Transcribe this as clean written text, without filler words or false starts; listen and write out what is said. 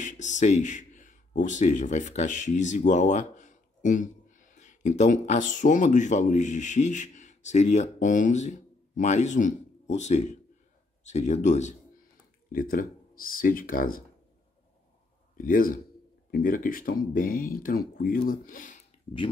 6, ou seja, vai ficar x igual a 1. Então, a soma dos valores de x seria 11 mais 1, ou seja, seria 12. Letra C de casa. Beleza? Primeira questão bem tranquila.